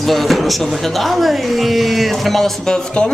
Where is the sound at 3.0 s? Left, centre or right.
Left.